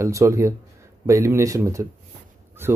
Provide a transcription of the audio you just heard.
I'll solve here by elimination method. So